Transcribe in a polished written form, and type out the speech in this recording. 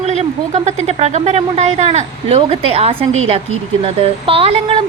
ഭൂകമ്പത്തിന്റെ പ്രകമ്പനമുണ്ടായതാണ് ലോകത്തെ ആശങ്കയിലാക്കിയിരിക്കുന്നത്. പാലങ്ങളും